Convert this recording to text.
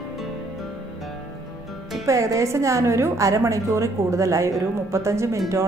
ഇപ്പോൾ ഏകദേശം ഞാനൊരു അരമണിക്കൂറിൽ കൂടുതലായി, ഒരു 35 മിനിറ്റോളം.